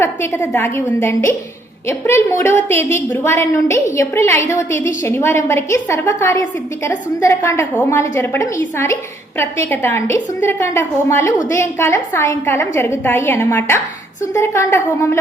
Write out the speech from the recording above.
ప్రత్యేకత దాగి ఉందండి. ఏప్రిల్ 3వ తేదీ గురువారం నుండి ఏప్రిల్ 5వ తేదీ శనివారం వరకు సర్వకార్య సిద్ధికర సుందరకాండ హోమాలు జరపడం ఈసారి ప్రత్యేకత అండి. సుందరకాండ హోమాలు ఉదయం కాలం, సాయంకాలం జరుగుతాయి అన్నమాట. సుందరకాండ హోమంలో